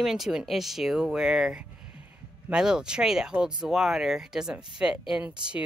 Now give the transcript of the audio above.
Into an issue where my little tray that holds the water doesn't fit into